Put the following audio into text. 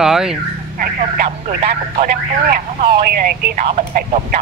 Rồi. Phải tôn trọng, người ta cũng có đám cưới hẳn hoi này kia nọ, mình phải tôn trọng.